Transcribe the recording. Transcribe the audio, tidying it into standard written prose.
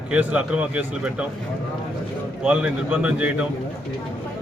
కేసులు, అక్రమ కేసులు పెట్టడం, వాళ్ళని నిర్బంధం చేయటం.